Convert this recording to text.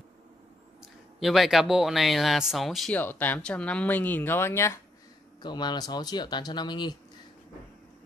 Như vậy cả bộ này là 6.850.000 các bác nhá. Cộng vào là 6.850.000.